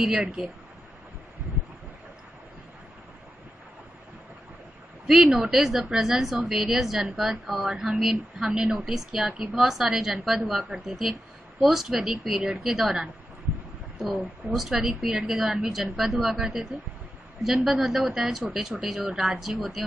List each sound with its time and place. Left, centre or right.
0.0 s a woman's voice: centre
5.0 s a woman's voice: centre
9.3 s a woman's voice: right
9.6 s a woman's voice: centre